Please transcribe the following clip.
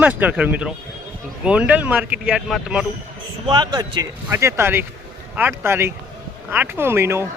નમસ્કાર ખેડૂત મિત્રો, ગોંડલ માર્કેટ યાર્ડમાં તમારું સ્વાગત છે. આજે તારીખ 8 તારીખ, આઠમો મહિનો.